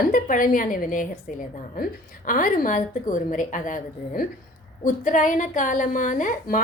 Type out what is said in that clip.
அந்த பழமையான விநாயகர் சிலை தான் 6 மாதத்துக்கு ஒரு முறை, அதாவது உத்தராயண காலமான